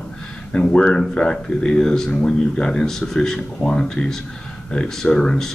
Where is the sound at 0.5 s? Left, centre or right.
Centre.